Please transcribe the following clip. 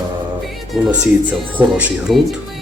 Воно сіється в хороший ґрунт.